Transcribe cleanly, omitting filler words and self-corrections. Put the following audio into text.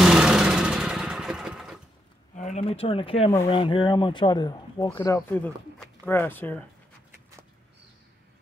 All right, let me turn the camera around here. I'm going to try to walk it out through the grass here.